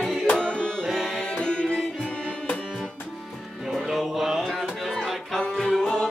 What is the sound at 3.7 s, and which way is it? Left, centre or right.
Music, centre.